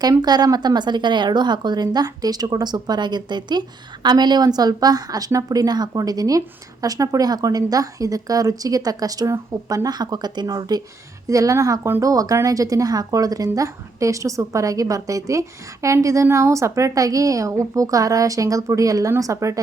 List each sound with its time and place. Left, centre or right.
0.0 s a woman's voice: right
11.3 s a woman's voice: right
11.8 s speech: right
12.0 s a woman's voice: right